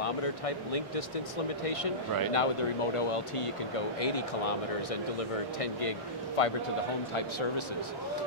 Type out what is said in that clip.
Kilometer type link distance limitation. Right. Now with the remote OLT, you can go 80 kilometers and deliver 10 gig fiber to the home type services.